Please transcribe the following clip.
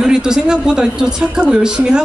유리 또 생각보다 또 착하고 열심히 하고.